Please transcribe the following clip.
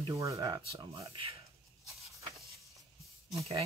Adore that so much. Okay.